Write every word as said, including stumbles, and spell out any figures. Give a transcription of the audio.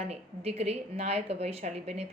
દીકરી નાયક વૈશાલીબેને.